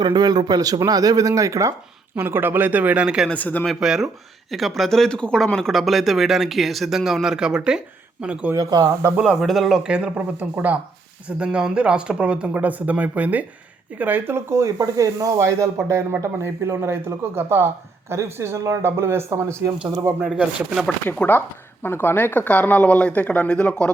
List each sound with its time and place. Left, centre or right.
0.0 s speech: right
2.1 s speech: right
3.2 s speech: centre
3.8 s speech: centre
8.5 s speech: right
9.2 s speech: centre
11.3 s speech: centre; by 19.7 s right
20.2 s speech: centre
21.1 s speech: left